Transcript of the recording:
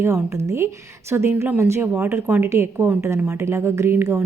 ఉంటుంది. సో దీంట్లో మంచిగా వాటర్ క్వాంటిటీ ఎక్కువ ఉంటుంది అనమాట. ఇలాగ గ్రీన్గా.